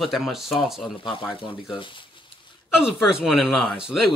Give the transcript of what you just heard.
Put that much sauce on the Popeyes one because I was the first one in line, so they